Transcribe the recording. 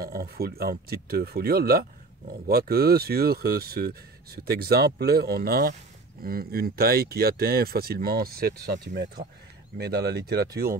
En petite foliole là, on voit que sur cet exemple, on a une taille qui atteint facilement 7 cm. Mais dans la littérature, on